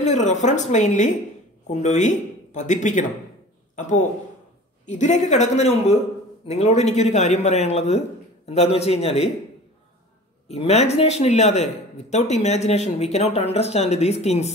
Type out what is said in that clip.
ഒരു റെഫറൻസ് പ്ലെയിനിൽ കൊണ്ടുപോയി പതിപ്പിക്കണം. അപ്പോൾ ഇതിലേക്ക് കിടക്കുന്നതിന് മുമ്പ് നിങ്ങളോട് എനിക്കൊരു കാര്യം പറയാനുള്ളത് എന്താണെന്ന് വെച്ച് കഴിഞ്ഞാൽ, ഇമാജിനേഷൻ ഇല്ലാതെ, without imagination we cannot understand these things.